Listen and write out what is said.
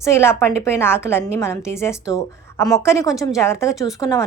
So ఇలా పండిపోయిన ఆకులన్నీ మనం తీసేస్తూ ఆ మొక్కని కొంచెం జాగ్రత్తగా చూసుకున్నాం.